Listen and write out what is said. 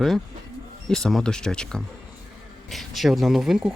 І сама дощечка. Ще одна новинку.